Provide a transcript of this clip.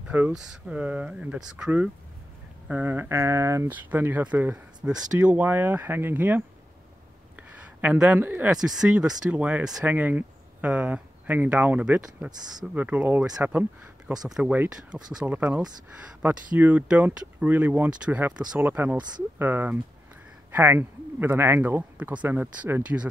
Poles in that screw. And then you have the steel wire hanging here. And then, as you see, the steel wire is hanging down a bit. That will always happen because of the weight of the solar panels. But you don't really want to have the solar panels hang with an angle, because then it induces